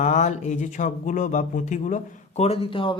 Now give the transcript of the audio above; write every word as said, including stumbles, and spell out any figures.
লাল এই যে ছকগুলো বা পুঁথিগুলো করে দিতে হবে।